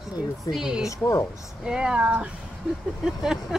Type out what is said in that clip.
You can You're feeding the squirrels. Yeah.